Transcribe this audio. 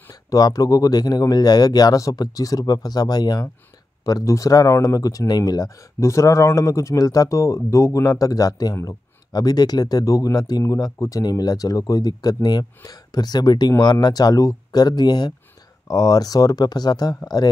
तो आप लोगों को देखने को मिल जाएगा। 1125 रुपये फंसा भाई यहाँ पर। दूसरा राउंड में कुछ नहीं मिला, दूसरा राउंड में कुछ मिलता तो 2 गुना तक जाते हम लोग। अभी देख लेते हैं 2 गुना 3 गुना, कुछ नहीं मिला। चलो कोई दिक्कत नहीं है, फिर से बेटिंग मारना चालू कर दिए हैं। और 100 रुपये फंसा था। अरे।